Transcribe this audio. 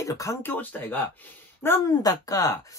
の環境自体が、なんだか、